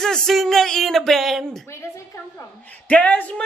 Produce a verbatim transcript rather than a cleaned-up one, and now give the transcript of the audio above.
A singer in a band. Where does it come from? Desmond.